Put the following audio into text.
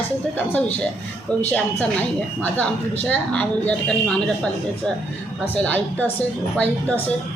असेल तर त्यांचा विषय आहे, तो विषय आमचा नाही आहे. माझा आमचा विषय आहे, या ठिकाणी महानगरपालिकेचं असेल, आयुक्त असेल, उपायुक्त असेल.